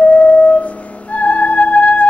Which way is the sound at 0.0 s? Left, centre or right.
Left.